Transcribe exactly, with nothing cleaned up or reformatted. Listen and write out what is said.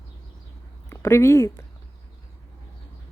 Привіт!